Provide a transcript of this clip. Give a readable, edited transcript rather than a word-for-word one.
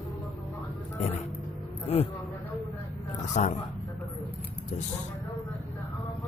Ini. Pasang. Terus.